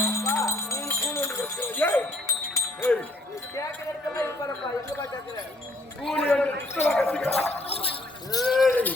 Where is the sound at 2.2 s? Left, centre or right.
Left.